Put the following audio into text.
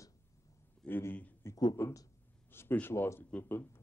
Any equipment, specialized equipment.